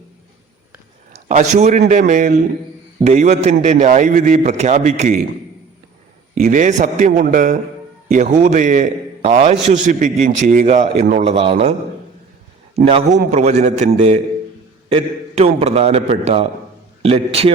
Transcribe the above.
അശൂരിന്റെ മേൽ ദൈവത്തിന്റെ ന്യായവിധി പ്രഖ്യാപിക്കുകയും ഇതേ സത്യം കൊണ്ട് യഹൂദയെ ആശ്വസിപ്പിക്കുകയും ചെയ്യുക എന്നുള്ളതാണ് നഹൂം പ്രവചനത്തിന്റെ ഏറ്റവും പ്രധാനപ്പെട്ട ലക്ഷ്യം.